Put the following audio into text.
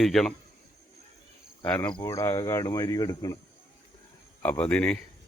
ഇരിക്കണം. കാരണം ഇപ്പോൾ ഇവിടെ ആകെ കാടുമാതിരി കിടക്കണം. അപ്പം അതിന്.